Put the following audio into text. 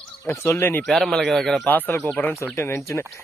சொல்லு, நீ பேர மேல இருக்கிற பாசத்தில் கூப்பிடுறேன்னு சொல்லிட்டு நினைச்சுன்னு.